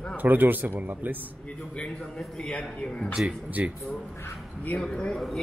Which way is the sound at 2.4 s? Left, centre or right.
Centre.